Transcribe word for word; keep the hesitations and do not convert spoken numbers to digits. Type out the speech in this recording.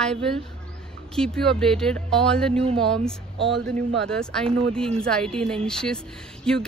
I will keep you updated, all the new moms, all the new mothers. I know the anxiety and anxious you.